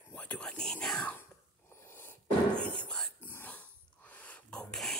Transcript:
What do I need now? You need what? Cocaine.